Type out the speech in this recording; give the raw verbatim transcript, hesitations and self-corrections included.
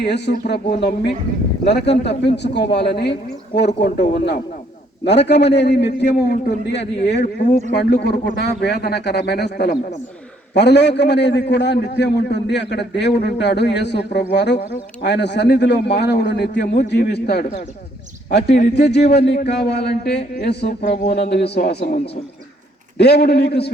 యేసు ప్రభు నమ్మి నరకం తప్పించుకోవాలని కోరుకుంటూ ఉన్నాం. నరకం అనేది నిత్యము ఉంటుంది. అది ఏడుపు, పండ్లు కొరుకుట, వేదనకరమైన స్థలం. పరలోకం అనేది కూడా నిత్యం ఉంటుంది. అక్కడ దేవుడు ఉంటాడు. యేసు ప్రభు వారు ఆయన సన్నిధిలో మానవుడు నిత్యము జీవిస్తాడు. అట్టి నిత్య జీవం నీకు కావాలంటే యేసు ప్రభువునందు విశ్వాసం ఉంచు. దేవుడు నీకు.